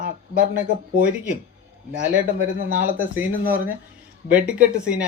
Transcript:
അക്ബറിനൊക്കെ പൊരിക്കും. ലാലേട്ടൻ വരുന്ന നാളത്തെ സീനെന്ന് പറഞ്ഞാൽ വെടിക്കെട്ട് സീനാ.